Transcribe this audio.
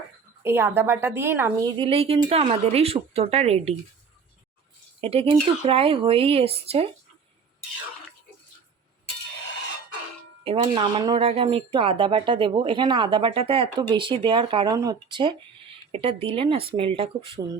এই আদা বাটা দিয়েই নামিয়ে দিলেই কিন্তু আমাদের এই শুক্তোটা রেডি। এটা কিন্তু প্রায় হয়েই এসছে। এবার নামানোর আগে আমি একটু আদা বাটা দেবো। এখানে আদা বাটাটা এত বেশি দেওয়ার কারণ হচ্ছে এটা দিলে না স্মেলটা খুব সুন্দর।